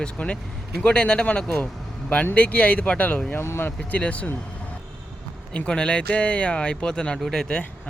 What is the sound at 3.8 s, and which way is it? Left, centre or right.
Speech, centre.